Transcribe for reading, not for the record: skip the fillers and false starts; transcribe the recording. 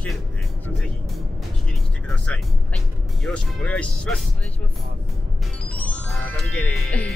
けるんで、ぜひ聞きに来てください。はい。よろしくお願いします。お願いします。また見てね。